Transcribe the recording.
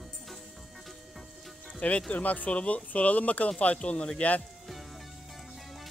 Evet Irmak, soralım bakalım faytonları, gel.